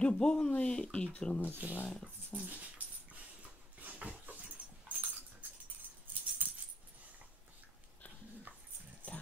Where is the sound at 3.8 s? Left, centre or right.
Right.